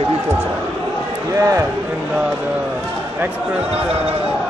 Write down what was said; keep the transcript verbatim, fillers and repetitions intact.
Yeah, and uh, the expert uh,